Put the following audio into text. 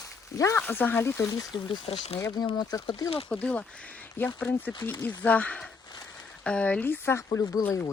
Я взагалі-то ліс люблю страшне. Я в ньому оце ходила, ходила. Я, в принципі, із-за ліса полюбила і.